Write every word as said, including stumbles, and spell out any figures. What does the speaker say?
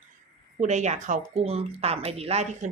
ผู้ใดอยากเข้ากลุ่มตาม ไอ ดี ไลน์ที่ขึ้น